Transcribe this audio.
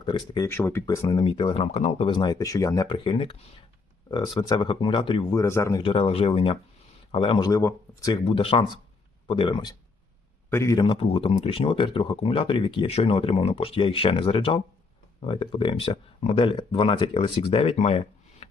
Характеристики. Якщо ви підписані на мій телеграм-канал, то ви знаєте, що я не прихильник свинцевих акумуляторів в резервних джерелах живлення, але, можливо, в цих буде шанс. Подивимось. Перевіримо напругу та внутрішній опір трьох акумуляторів, які я щойно отримав на пошті. Я їх ще не заряджав. Давайте подивимося. Модель 12LSX9 має